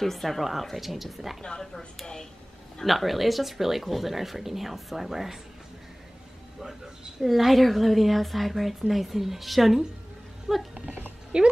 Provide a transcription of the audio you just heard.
Do several outfit changes a day. Not a birthday. Not really. It's just really cold in our freaking house, so I wear lighter clothing outside where it's nice and sunny. Look, even